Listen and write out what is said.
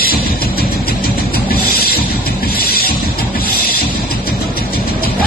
(no speech)